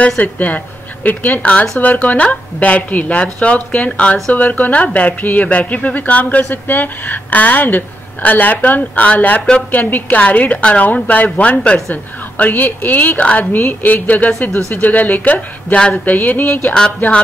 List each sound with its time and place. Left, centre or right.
0.2 s speech: left